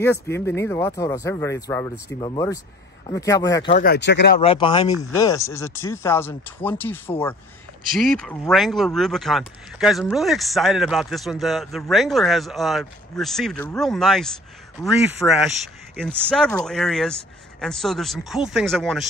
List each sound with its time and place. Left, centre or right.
0.0 s speech: centre
3.7 s speech: left
4.4 s speech: centre
8.0 s speech: centre